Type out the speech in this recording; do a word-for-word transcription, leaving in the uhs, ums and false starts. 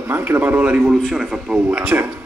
Ma anche la parola rivoluzione fa paura, no? Ah, certo.